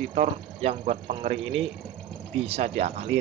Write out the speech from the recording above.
Yang buat pengering ini bisa diakali.